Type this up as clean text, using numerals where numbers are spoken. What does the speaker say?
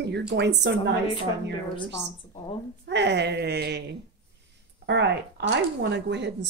You're going so nice on Somebody couldn't be yours. responsible. Hey. All right, I want to go ahead and